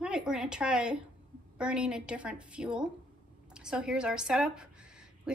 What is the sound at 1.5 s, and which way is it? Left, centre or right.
A woman's voice, centre.